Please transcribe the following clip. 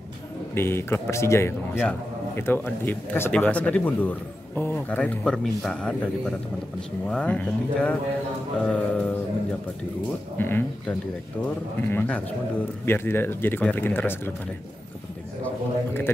Di klub Persija ya kalau nggak salah. Itu kesepakatan tadi mundur. Oh, karena itu permintaan daripada teman-teman semua ketika menjabat dirut dan direktur, maka harus mundur. Biar tidak jadi konflik interest ke depannya. Kepentingan. Oke.